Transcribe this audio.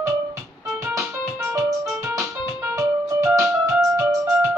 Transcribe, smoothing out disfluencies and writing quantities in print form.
(no speech)